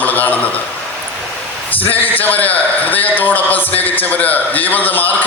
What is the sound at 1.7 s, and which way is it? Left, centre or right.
A man's voice, left.